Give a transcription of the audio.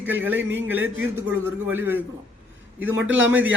சிக்கல்களை நீங்களே தீர்த்து கொள்வதற்கு வழிவகுக்கிறோம். இது மட்டும் இல்லாமல் இது.